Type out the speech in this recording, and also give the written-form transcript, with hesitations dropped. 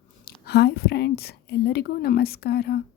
Hi friends, ಎಲ್ಲರಿಗೂ ನಮಸ್ಕಾರ.